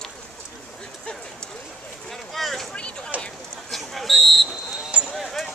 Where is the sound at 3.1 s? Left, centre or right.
Right.